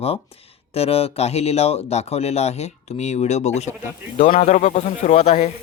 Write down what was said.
भाव. तर काही लिलाव दाखवलेला आहे, तुम्ही व्हिडिओ बघू शकता. 2000 रुपयापासून सुरुवात आहे.